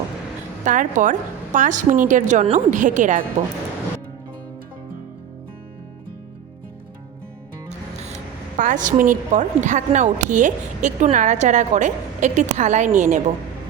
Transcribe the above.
তারপর 5 মিনিটের জন্য ঢেকে রাখব। 5 মিনিট পর ঢাকনা উঠিয়ে একটু নাড়াচাড়া করে একটি থালায় নিয়ে নেব।